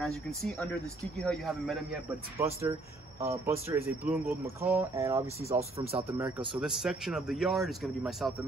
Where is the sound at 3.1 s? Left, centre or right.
Centre.